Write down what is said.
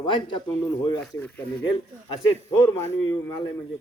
सर्वांच्या तोंडून होय असे उत्तर निघेल. असे थोर मानवी हिमालय म्हणजे.